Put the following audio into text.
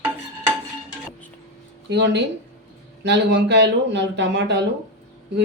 ఇదిగోండి 4 వంకాయలు, 4 టమాటాలు.